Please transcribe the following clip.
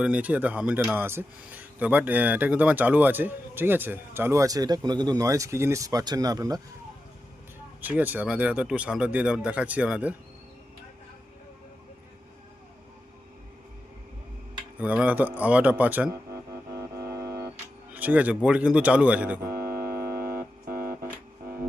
নিয়েছি যাতে হামিংটা না আসে। তো বাট এটা কিন্তু আমার চালু আছে, ঠিক আছে, চালু আছে এটা, কোনো কিন্তু নয়েজ কী জিনিস পাচ্ছেন না আপনারা, ঠিক আছে। আপনাদের হয়তো একটু সাউন্ডটা দিয়ে দেখাচ্ছি আপনাদের। আপনারা হয়তো আওয়াজটা পাচ্ছেন, ঠিক আছে। বোর্ড কিন্তু চালু আছে দেখুন।